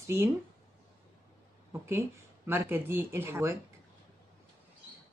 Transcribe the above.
Okay، الماركة دي الحواج.